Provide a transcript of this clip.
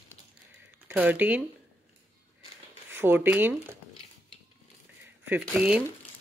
13, 14, 15.